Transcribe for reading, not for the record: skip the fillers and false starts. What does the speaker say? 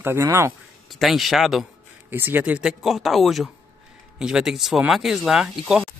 Tá vendo lá, ó? Que tá inchado, ó. Esse já teve até que cortar hoje, ó. A gente vai ter que desformar aqueles lá e cortar.